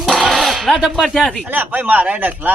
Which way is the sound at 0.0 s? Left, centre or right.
Centre.